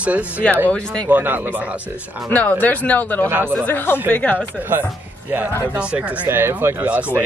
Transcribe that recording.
Yeah, what would you think? Well, not little houses. I don't know. No, there's no little houses. They're all big houses. But yeah, that'd be sick to stay. If like we all stayed.